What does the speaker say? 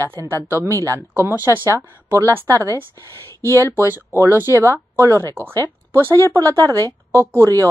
Hacen tanto Milan como Sasha por las tardes y él pues o los lleva o los recoge. Pues ayer por la tarde ocurrió.